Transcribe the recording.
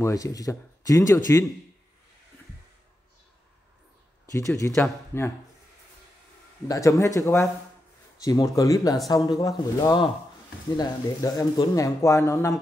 10 triệu 900, 9 triệu 9, 9 triệu 900 nha. Đã chấm hết chưa các bác? Chỉ một clip là xong thôi, các bác không phải lo. Nên là để đợi em Tuấn ngày hôm qua nó 5.